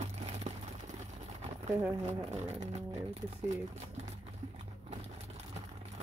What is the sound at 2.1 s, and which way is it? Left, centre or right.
Speech, right.